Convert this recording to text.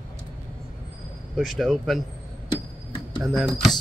Push to open, and then